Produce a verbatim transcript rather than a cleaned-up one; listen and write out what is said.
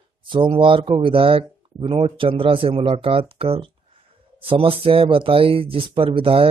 सोमवार को विधायक विनोद चंद्रा से मुलाकात कर समस्याएं बताई, जिस पर विधायक।